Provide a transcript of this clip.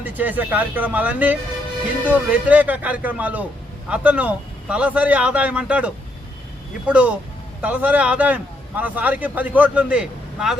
చేసే కార్యక్రమాలన్నీ హిందూ వ్యతిరేక కార్యక్రమాలు. అతను తలసరి ఆదాయం అంటాడు. ఇప్పుడు తలసరి ఆదాయం మన సారికి 10 కోట్లుంది, నా